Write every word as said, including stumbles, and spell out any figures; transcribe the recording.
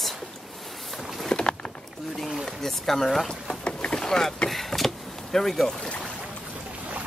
Including this camera. But here we go.